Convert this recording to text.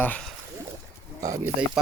Abi day.